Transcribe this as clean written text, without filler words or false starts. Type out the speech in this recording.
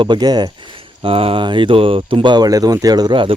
ಬಗ್ಗೆ ಇದು ತುಂಬ ಒಳ್ಳೆಯದು ಅಂತ ಹೇಳಿದ್ರು. ಅದು.